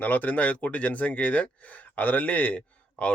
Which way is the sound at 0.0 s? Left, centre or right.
Left.